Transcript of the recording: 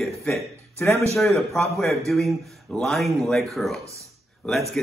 Get fit. Today I'm going to show you the proper way of doing lying leg curls. Let's get